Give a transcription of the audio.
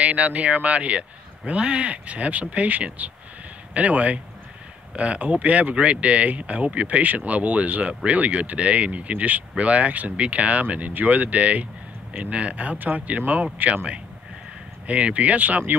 Ain't nothing here, I'm out here. Relax, have some patience. Anyway, I hope you have a great day. I hope your patient level is really good today and you can just relax and be calm and enjoy the day. And I'll talk to you tomorrow, chummy. Hey, and if you got something you